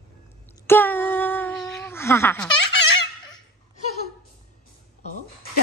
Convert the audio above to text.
Ga. Oh.